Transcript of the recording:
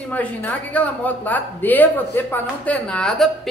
Imaginar que aquela moto lá deva ter para não ter nada.